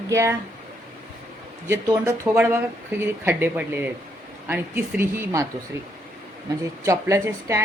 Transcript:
घ्या जे तोंड थोबाड बघा, किती खड्डे पडलेले आहेत. आणि तिसरी ही मातोश्री, म्हणजे चपलाचे स्टँड.